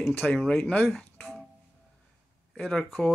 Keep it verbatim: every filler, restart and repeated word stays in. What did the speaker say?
In time right now. Error code.